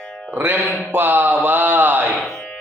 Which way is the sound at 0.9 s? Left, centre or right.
Right.